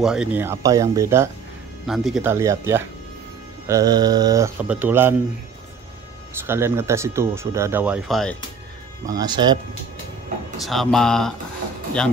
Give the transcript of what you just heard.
Buah ini apa yang beda nanti kita lihat ya. Kebetulan sekalian ngetes itu sudah ada wifi Bang Asep sama yang.